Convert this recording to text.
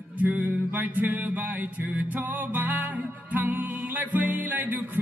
थोबाय थोबाय थोथ'बाय थांलाय फैलाय दुखु।